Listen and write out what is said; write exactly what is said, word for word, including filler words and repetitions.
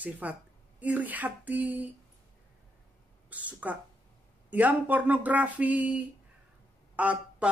Sifat iri hati, suka yang pornografi, atau